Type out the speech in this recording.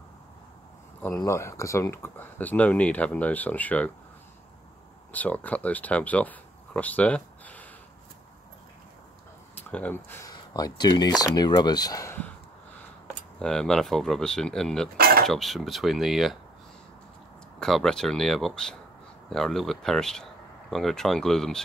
On a knife, because there's no need having those on show. So I'll cut those tabs off across there. I do need some new rubbers, manifold rubbers in the jobs in between the carburettor and the airbox. They are a little bit perished. I'm going to try and glue them.